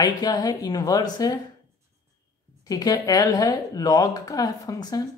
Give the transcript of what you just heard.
क्या है, इनवर्स है, ठीक है, L है लॉग का है फंक्शन।